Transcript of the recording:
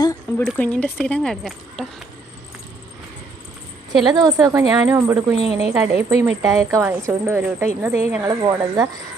അമ്പുടുക്കുഞ്ഞിന്റെ സ്ഥിരം കടയാണ് കേട്ടോ. ചില ദിവസമൊക്കെ ഞാനും അമ്പുടുക്കുഞ്ഞും ഇങ്ങനെ കടയിൽ പോയി മിഠായിയൊക്കെ വാങ്ങിച്ചുകൊണ്ട് വരും കേട്ടോ. ഇന്നതേ ഞങ്ങൾ പോണത്.